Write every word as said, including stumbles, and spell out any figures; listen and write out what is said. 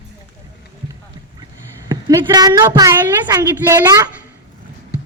मित्रांनो, पायलने सांगितलेल्या.